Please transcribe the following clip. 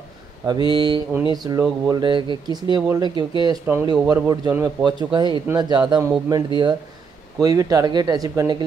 अभी 19 लोग बोल रहे हैं कि किस लिए बोल रहे हैं, क्योंकि strongly overbought zone में पहुंच चुका है। इतना ज़्यादा मूवमेंट दिया, कोई भी टारगेट अचीव करने के।